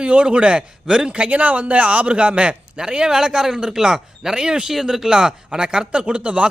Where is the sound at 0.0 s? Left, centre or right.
Right.